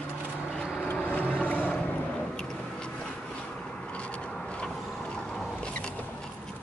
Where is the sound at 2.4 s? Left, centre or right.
Centre.